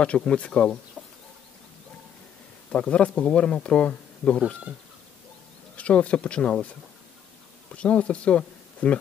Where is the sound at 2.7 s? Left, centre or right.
Centre.